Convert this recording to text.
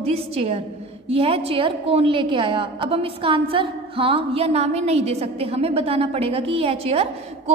This chair, यह chair कौन लेके आया। अब हम इसका आंसर हाँ या ना में नहीं दे सकते, हमें बताना पड़ेगा कि यह चेयर।